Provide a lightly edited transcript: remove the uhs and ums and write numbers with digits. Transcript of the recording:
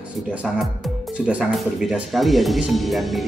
Sudah sangat berbeda sekali ya. Jadi 9 mm.